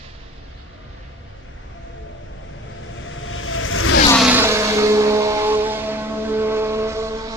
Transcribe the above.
(no speech)